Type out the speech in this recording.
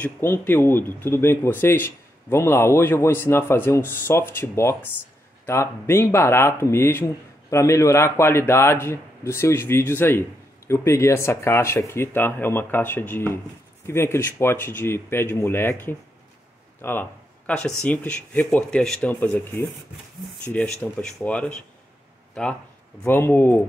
De conteúdo, tudo bem com vocês? Vamos lá, hoje eu vou ensinar a fazer um softbox, tá? Bem barato mesmo, para melhorar a qualidade dos seus vídeos aí. Eu peguei essa caixa aqui, tá? É uma caixa de... que vem aqueles potes de pé de moleque. Tá lá, caixa simples, recortei as tampas aqui, tirei as tampas fora, tá? Vamos